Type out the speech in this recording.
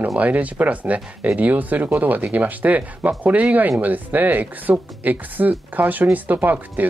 のマイレージプラスね、利用することができまして、これ以外にもですね、エクスカーショニストパークっていう